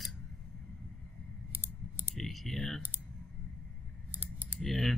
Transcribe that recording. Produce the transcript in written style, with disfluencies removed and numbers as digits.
Okay, here, here.